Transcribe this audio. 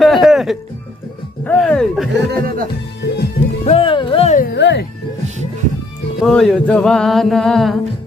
Hey! Hey! Hey! Hey! Oh, yo जमाना।